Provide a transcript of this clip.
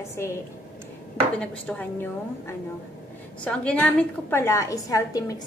Kasi hindi ko nagustuhan yung ano. So, ang ginamit ko pala is Healthy Mix.